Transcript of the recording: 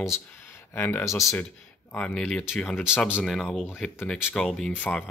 And as I said, I'm nearly at 200 subs, and then I will hit the next goal being 500.